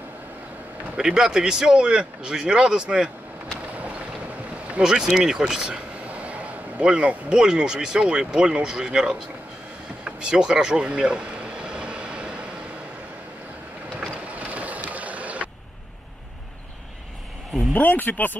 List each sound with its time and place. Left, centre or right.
0.9 s a man's voice: centre
4.7 s speech: centre
10.0 s vehicle: centre
14.2 s vehicle: right
17.7 s speech: left